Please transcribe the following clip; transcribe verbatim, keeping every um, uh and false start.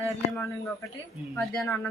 Early morning ఒకటి, మధ్యాహ్నం అన్నం.